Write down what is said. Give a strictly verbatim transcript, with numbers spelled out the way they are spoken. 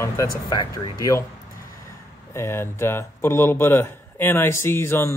That's a factory deal. And uh, put a little bit of anti-seize on.